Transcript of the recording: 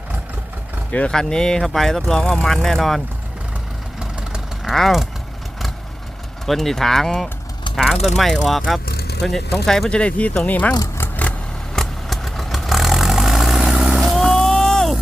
เจอคันนี้เข้าไปรับรองว่ามันแน่นอน เอา คนที่ถางต้นไม้ออกครับเพิ่นสงสัยเพิ่นจะได้ที่ตรงนี้มั้ง โอ้